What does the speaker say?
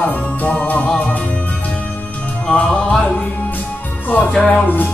話，阿歌唱。